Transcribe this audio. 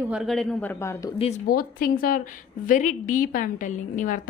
ಹೊರಗಡೆನೂ ಬರಬಾರ್ದು. These both things are very deep, I am telling. ನೀವು ಅರ್ಥ.